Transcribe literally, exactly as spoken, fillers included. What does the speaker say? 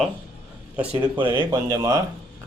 Plus இது கூடவே கொஞ்சமாக.